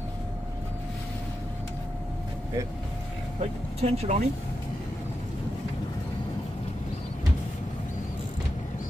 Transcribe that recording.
Yep. Take the tension on him.